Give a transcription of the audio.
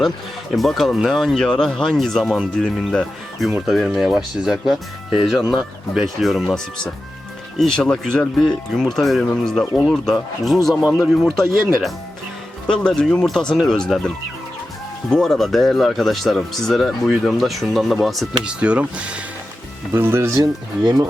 Bakalım ne hangi ara hangi zaman diliminde yumurta vermeye başlayacaklar. Heyecanla bekliyorum nasipse. İnşallah güzel bir yumurta verimimiz de olur da uzun zamandır yumurta yemirim. Bıldırcın yumurtasını özledim. Bu arada değerli arkadaşlarım, sizlere bu videomda şundan da bahsetmek istiyorum. Bıldırcın yemi